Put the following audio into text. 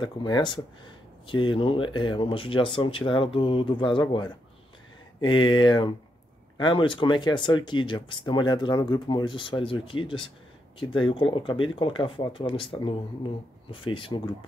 Como essa, que não é uma judiação tirar ela do vaso agora. Ah, Maurício, como é que é essa orquídea? Você dá uma olhada lá no grupo Maurício Soares Orquídeas, que daí eu acabei de colocar a foto lá no Face, no grupo.